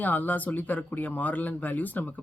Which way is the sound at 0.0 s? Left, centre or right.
Left.